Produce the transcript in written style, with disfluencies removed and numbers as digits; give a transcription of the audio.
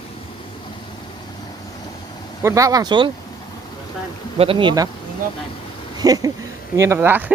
Pun Pak wangsul. Mboten nginep. Nginep ta?